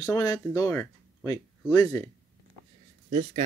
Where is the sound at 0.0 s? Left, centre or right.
Centre.